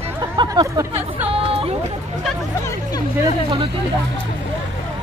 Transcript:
쟤네들 절로 뛴다.